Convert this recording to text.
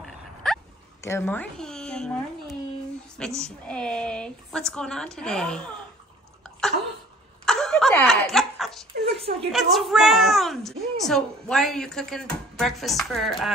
Good morning. Good morning. Just making some eggs. What's going on today? Oh, look at that. It looks like it's round. Yeah. So why are you cooking breakfast for